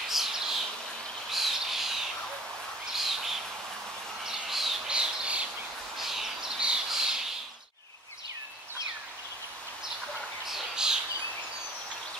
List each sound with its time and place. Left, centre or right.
0.1 s a sound: centre
1.3 s bird: centre
5.9 s squawk: centre
10.4 s bird: centre